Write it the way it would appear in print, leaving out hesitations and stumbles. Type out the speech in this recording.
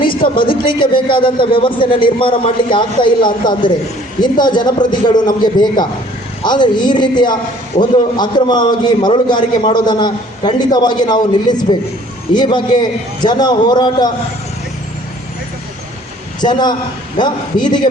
ಕನಿಷ್ಠ ಬದುಕಲಿಕ್ಕೆ ಬೇಕಾದಂಥ ವ್ಯವಸ್ಥೆನ ನಿರ್ಮಾಣ ಮಾಡಲಿಕ್ಕೆ ಆಗ್ತಾ ಇಲ್ಲ ಅಂತ ಅಂದರೆ ಇಂಥ ಜನಪ್ರತಿನಿಧಿಗಳು ನಮಗೆ ಬೇಕಾ? ಆದರೆ ಈ ರೀತಿಯ ಒಂದು ಅಕ್ರಮವಾಗಿ ಮರಳುಗಾರಿಕೆ ಮಾಡೋದನ್ನು ಖಂಡಿತವಾಗಿ ನಾವು ನಿಲ್ಲಿಸಬೇಕು. ಈ ಬಗ್ಗೆ ಜನ ಹೋರಾಟ, ಜನ ಬೀದಿಗೆ.